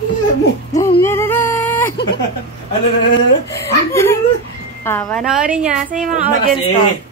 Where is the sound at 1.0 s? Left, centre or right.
Centre.